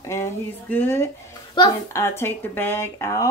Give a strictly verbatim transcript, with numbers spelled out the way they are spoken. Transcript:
And he's good. Then I take the bag out.